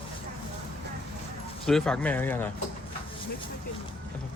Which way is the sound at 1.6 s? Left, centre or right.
Centre.